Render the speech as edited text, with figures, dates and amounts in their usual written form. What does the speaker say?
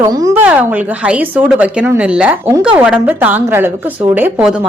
ரொம்ப உங்களுக்கு ஹை சூடு வைக்கணும்னு இல்ல, உங்க உடம்பு தாங்குற அளவுக்கு சூடே போதுமா.